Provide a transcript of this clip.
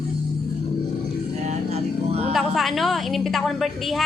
Kaya sabi ko nga. Pumunta ako sa ano, inimbita ako ng birthday.